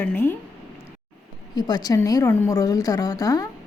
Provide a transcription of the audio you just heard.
ఈ పచ్చడిని 2-3 రోజుల తర్వాత.